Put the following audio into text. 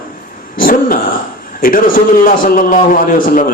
সুন্নাহ। এটা রাসূলুল্লাহ সাল্লাল্লাহু আলাইহি ওয়াসাল্লাম।